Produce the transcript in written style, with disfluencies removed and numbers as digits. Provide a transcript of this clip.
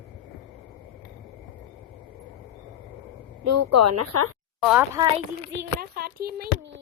ดูก่อนนะคะ ขออภัยจริงๆนะคะที่ไม่มี